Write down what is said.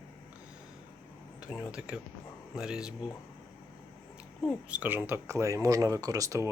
От у нього таке на різьбу. Ну, скажімо так, клей можна використовувати.